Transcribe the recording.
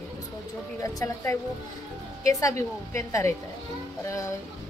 उसको जो भी अच्छा लगता है वो कैसा भी हो पहनता रहता है। और।